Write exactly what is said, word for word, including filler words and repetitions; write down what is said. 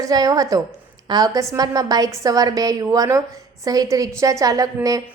સર્જાયો હતો. આ અકસ્માતમાં બાઇક સવાર બે યુવાનો સહિત રિક્ષા ચાલકને.